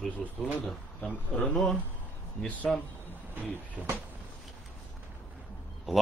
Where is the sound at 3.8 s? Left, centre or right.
Right.